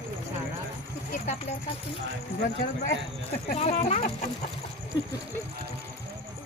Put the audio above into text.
तितके कापल्यावर कापते. दोन चारच बाय.